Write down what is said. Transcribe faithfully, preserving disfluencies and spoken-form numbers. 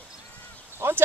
On.